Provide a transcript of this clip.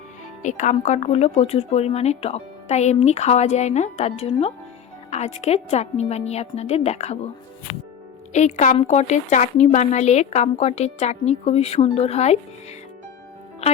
এই কামকটগুলো প্রচুর পরিমাণে টক, তাই এমনি খাওয়া যায় না, তার জন্য আজকে চাটনি বানিয়ে আপনাদের দেখাবো। এই কামকটের চাটনি বানালে কামকটের চাটনি খুবই সুন্দর হয়। আর